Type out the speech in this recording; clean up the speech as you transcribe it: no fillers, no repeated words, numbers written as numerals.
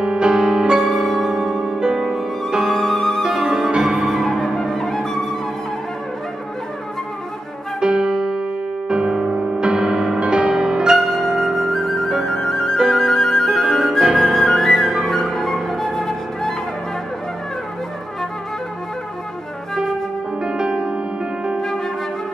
(no speech)